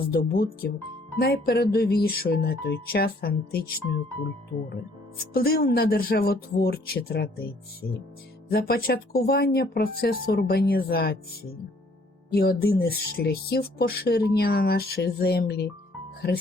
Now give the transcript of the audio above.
Здобутків найпередовішої на той час античної культури, вплив на державотворчі традиції, започаткування процесу урбанізації і один із шляхів поширення на нашій землі.